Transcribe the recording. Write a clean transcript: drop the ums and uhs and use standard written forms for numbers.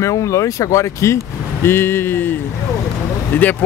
Comer um lanche agora aqui e depois.